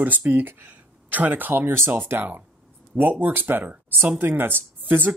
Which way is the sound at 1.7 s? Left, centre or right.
Right.